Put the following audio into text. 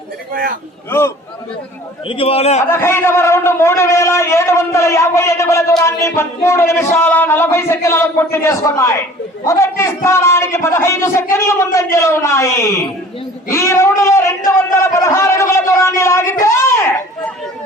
15వ రౌండ్ 3750 అడుగుల దూరాన్ని 13 నిమిషాల 40 సెకండ్లలో పూర్తి చేసుకున్నాయి. మొదటి స్థానానికి 15 సెకండ్లు ముందంజలో ఉన్నాయి. ఈ రౌండ్ లో 216 అడుగుల దూరాన్ని లాగితే.